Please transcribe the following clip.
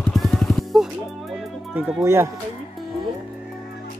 Ting kapuya.